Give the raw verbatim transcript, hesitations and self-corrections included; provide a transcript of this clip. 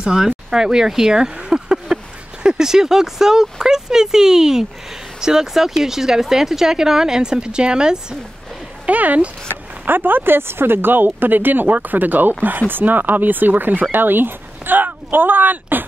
On. All right, we are here. She looks so Christmassy. She looks so cute. She's got a Santa jacket on and some pajamas. And I bought this for the goat, but it didn't work for the goat. It's not obviously working for Ellie. Uh, hold on.